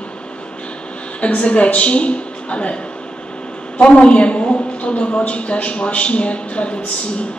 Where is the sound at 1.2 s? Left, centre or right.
Left.